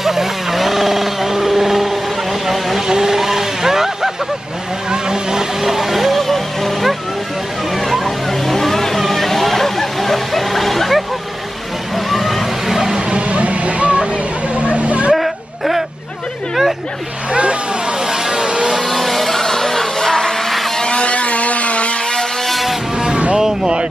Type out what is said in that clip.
Oh my